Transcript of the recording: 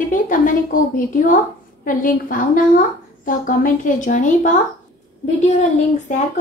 ବି ତମମାନେ କେଉଁ ଭିଡ଼ିଓର ଲିଙ୍କ୍ ପାଉନାହ ତ କମେଣ୍ଟରେ ଜଣେଇବ, ଭିଡ଼ିଓର ଲିଙ୍କ୍ ସେୟାର।